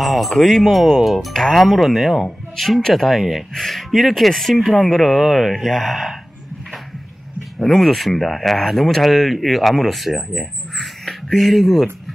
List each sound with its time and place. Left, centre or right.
0.0 s speech: centre
7.5 s speech: centre
7.8 s speech: centre
11.1 s speech: centre